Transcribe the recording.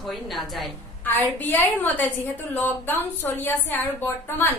হৈ নাযায়। RBIৰ মতে যিহেতু লকডাউন চলি আছে আৰু বৰ্তমান।